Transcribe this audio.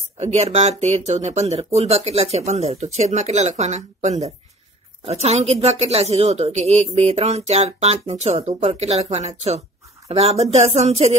11, 12, 13, 14 ને 15. કુલ ભાગ કેટલા છે? 15. તો છેદમાં કેટલા લખવાના? 15. છાંયાંકિત ભાગ કેટલા છે? જો તો કે 1, 2, 3, 4, 5 ને 6. તો ઉપર કેટલા લખવાના? 6. હવે આ બધા સમછેદી.